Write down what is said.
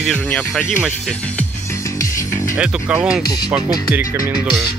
Вижу необходимости. Эту колонку к покупке рекомендую.